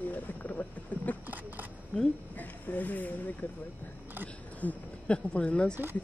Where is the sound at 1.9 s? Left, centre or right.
Left.